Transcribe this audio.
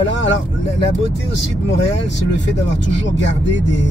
Voilà, alors la beauté aussi de Montréal, c'est le fait d'avoir toujours gardé des